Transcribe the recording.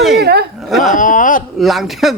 นี่ ป๊าด หลังเที่ยง